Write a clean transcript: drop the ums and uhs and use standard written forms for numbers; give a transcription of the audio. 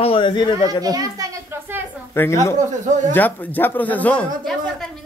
Vamos a decirle para que no. Ya está en el proceso. Ya procesó, ya. Ya procesó. Ya por terminar.